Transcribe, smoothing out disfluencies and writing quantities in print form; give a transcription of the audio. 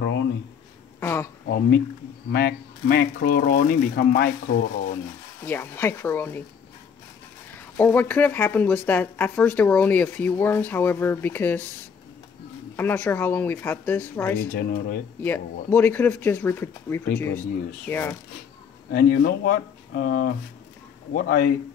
Roni. Or macroroni become microroni. Yeah, microroni. Or what could have happened was that at first there were only a few worms. However, because I'm not sure how long we've had this rice. Regenerate. Yeah. Well, they could have just reproduced. Reproduce. Yeah. Right? And you know what? What I